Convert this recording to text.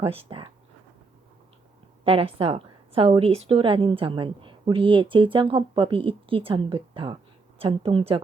것이다. 따라서 서울이 수도라는 점은 우리의 제정헌법이 있기 전부터 전통적으로.